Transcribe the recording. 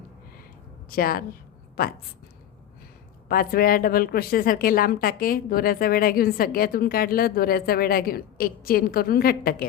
4, 5. 5 वेळा डबल क्रोशेसारखे लांब टाके, दोऱ्याचा वेढा घेऊन सगळ्यातून काढलं, दोऱ्याचा वेढा घेऊन एक चेन करून घट्ट केलं.